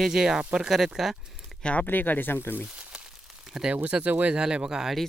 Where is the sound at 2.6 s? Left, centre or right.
Centre.